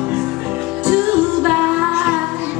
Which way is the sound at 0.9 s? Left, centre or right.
Right.